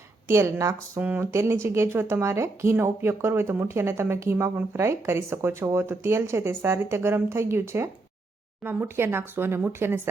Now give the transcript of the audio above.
તેલ નાખશું. તેલની જગ્યાએ જો તમારે ઘીનો ઉપયોગ કરવો હોય તો મુઠિયાને તમે ઘીમાં પણ ફ્રાય કરી શકો છો. તો તેલ છે તે સારી રીતે ગરમ થઈ ગયું છે. એમાં મુઠિયા નાખશું અને મુઠિયાને